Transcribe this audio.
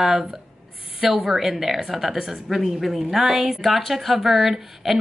Of silver in there. So I thought this was really, really nice. Gotcha covered.